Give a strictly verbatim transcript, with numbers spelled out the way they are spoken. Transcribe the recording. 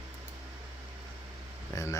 And